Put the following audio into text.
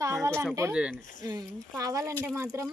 Support చేయండి. కావాలంటే మాత్రం.